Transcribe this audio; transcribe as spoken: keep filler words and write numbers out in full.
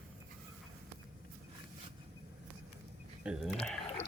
এই যে।